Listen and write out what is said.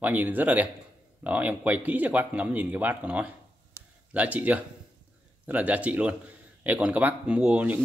Các bác nhìn rất là đẹp. Đó, em quay kỹ cho các bác ngắm nhìn cái bát của nó. Giá trị chưa? Rất là giá trị luôn. Đấy, còn các bác mua những